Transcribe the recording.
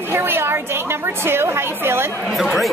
Here we are, date number 2. How you feeling? I feel great.